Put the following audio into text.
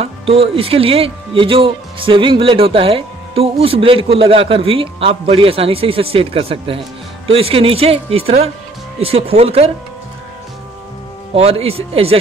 तो इसके लिए ये जो सेविंग ब्लेड होता है तो उस ब्लेड को लगाकर भी आप बड़ी आसानी से इसे सेट कर सकते हैं। तो इसके नीचे इस तरह इसको खोलकर और इस।